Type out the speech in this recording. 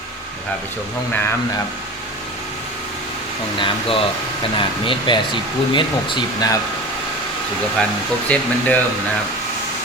พาไปชมห้องน้ำนะครับ ห้องน้ำก็ขนาด1.80 เมตรคูณ1.60 เมตรนะครับ สุขภัณฑ์ครบเซตเหมือนเดิมนะครับ